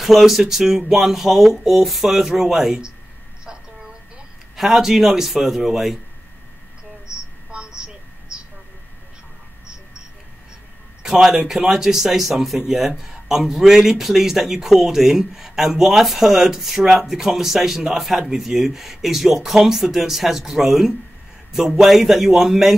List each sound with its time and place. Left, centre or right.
0.0 s speech: centre
4.6 s speech: centre
7.5 s a sound: centre
11.0 s speech: centre